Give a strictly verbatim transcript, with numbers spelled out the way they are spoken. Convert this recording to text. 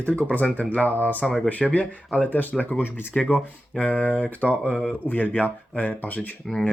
Tylko prezentem dla samego siebie, ale też dla kogoś bliskiego, e, kto e, uwielbia e, parzyć.